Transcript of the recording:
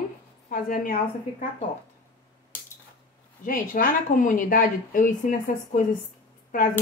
Fazer a minha alça ficar torta. Gente, lá na comunidade eu ensino essas coisas para as